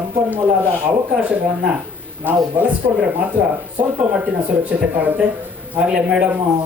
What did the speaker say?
ಸಂಪನ್ಮೂಲದ ಅವಕಾಶಗಳನ್ನು ನಾವು ಬಳಸ್ಕೊಂಡ್ರೆ ಮಾತ್ರ ಸ್ವಲ್ಪ ಮಟ್ಟಿನ ಸುರಕ್ಷತೆ ಕಾಣುತ್ತೆ. ಆಗಲೇ ಮೇಡಮ್.